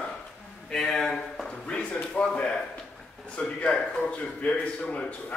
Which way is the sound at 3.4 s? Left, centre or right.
Centre.